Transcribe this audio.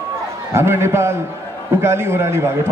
हाम्रो नेपाल उकाली ओह्राली भएको।